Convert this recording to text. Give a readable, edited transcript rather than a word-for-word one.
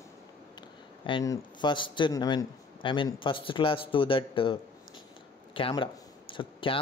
And first, I mean first class to that camera. So.